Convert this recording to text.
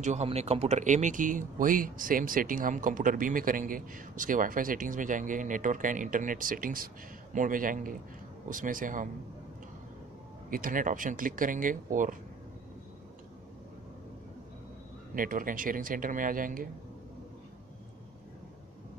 जो हमने कंप्यूटर ए में की वही सेम सेटिंग हम कंप्यूटर बी में करेंगे। उसके वाईफाई सेटिंग्स में जाएंगे, network and internet settings mode में जाएंगे, उसमें से हम Ethernet option click करेंगे और network and sharing centre में आ जाएंगे।